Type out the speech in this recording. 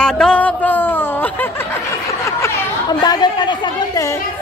Adobo! Ang bagal pala sagot eh.